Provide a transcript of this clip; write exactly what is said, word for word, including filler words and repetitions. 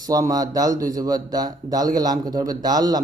সামা দাল দুই জবর দা, দালকে লামকে ধরবে, দাল লাম।